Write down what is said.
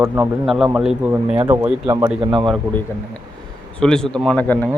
ஓட்டணும் அப்படின்னு நல்லா மல்லிகைப்பூ வெண்மையாட்ட ஒயிட் லம்பாடி கண்ணாக வரக்கூடிய கண்ணுங்க. சுழி சுத்தமான கண்ணுங்க.